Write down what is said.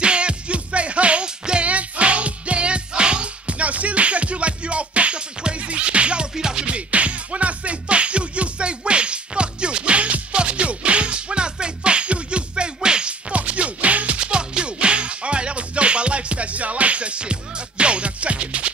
Dance, you say ho, dance, ho, dance, ho. Now she looks at you like you're all fucked up and crazy. Y'all repeat after me. When I say fuck you, you say wench. Fuck you. Fuck you. When I say fuck you, you say wench. Fuck you. Fuck you. All right, that was dope. I like that shit. I like that shit. Yo, now check it.